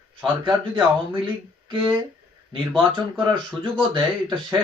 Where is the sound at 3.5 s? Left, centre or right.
Centre.